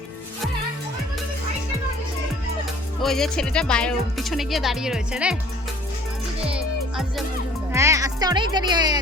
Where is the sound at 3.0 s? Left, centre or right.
Centre.